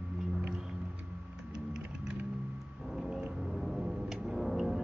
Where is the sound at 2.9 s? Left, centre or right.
Centre.